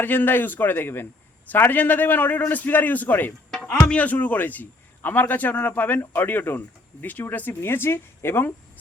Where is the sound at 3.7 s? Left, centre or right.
Centre.